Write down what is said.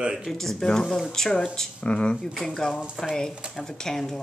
They just built a little church. You can go and pray, have a candle.